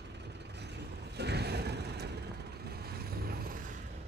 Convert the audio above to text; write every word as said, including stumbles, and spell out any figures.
(no speech)